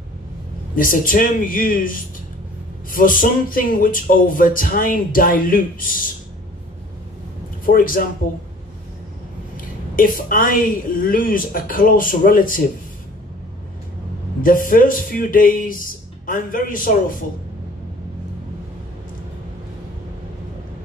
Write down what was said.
It's a term used for something which over time dilutes. For example, if I lose a close relative, the first few days I'm very sorrowful.